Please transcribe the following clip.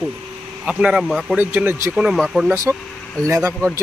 আপনারা মাকড়ের জন্য যে কোনো মাকড়নাশক, লেদা পোকার জন্য।